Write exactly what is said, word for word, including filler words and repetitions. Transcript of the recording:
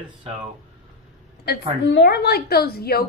So it's more like those yogurt.